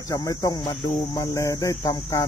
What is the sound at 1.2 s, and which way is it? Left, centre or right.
Speech, left.